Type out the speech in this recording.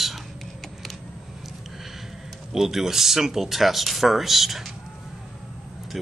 We'll do a simple test first.